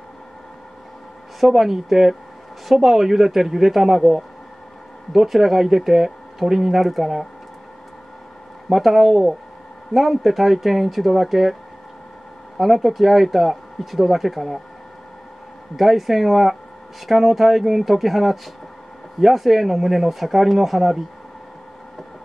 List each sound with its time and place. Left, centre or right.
1.4 s a woman's voice: centre
8.6 s speech: centre
12.5 s speech: centre
15.7 s speech: centre